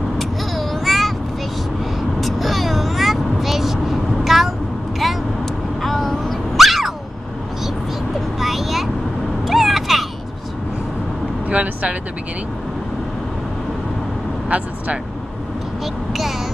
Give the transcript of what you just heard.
Tuna fish, tuna fish, go, go, oh no! He's eaten by a tuna fish. Do you want to start at the beginning? How's it start? It goes.